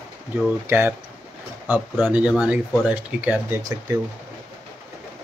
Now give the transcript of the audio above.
जो कैप आप पुराने ज़माने की फॉरेस्ट की कैप देख सकते हो।